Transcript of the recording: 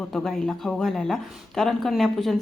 होतं गाईला खाऊ घालायला, कारण कन्यापूजन.